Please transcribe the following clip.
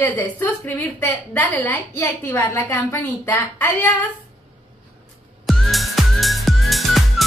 De suscribirte, darle like y activar la campanita. ¡Adiós!